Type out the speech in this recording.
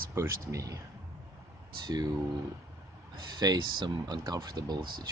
Pushed me to face some uncomfortable